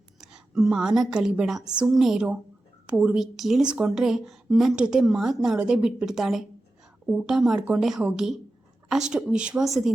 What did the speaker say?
ಮಾನ ಕಳಿಬೇಡ, ಸುಮ್ಮನೆ ಇರೋ. ಪೂರ್ವಿ ಕೇಳಿಸ್ಕೊಂಡ್ರೆ ನನ್ನ ಜೊತೆ ಮಾತನಾಡೋದೇ ಬಿಟ್ಬಿಡ್ತಾಳೆ. ಊಟ ಮಾಡಿಕೊಂಡೇ ಹೋಗಿ. ಅಷ್ಟು ವಿಶ್ವಾಸದಿಂದ.